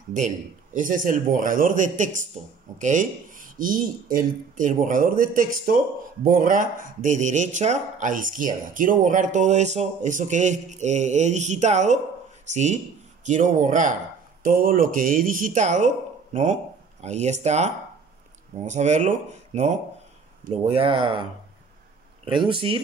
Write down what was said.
Del. Ese es el borrador de texto, ¿ok? Y el borrador de texto borra de derecha a izquierda. Quiero borrar todo eso que he digitado, ¿sí? Quiero borrar todo lo que he digitado, ¿no? Ahí está. Vamos a verlo, ¿no? Lo voy a reducir.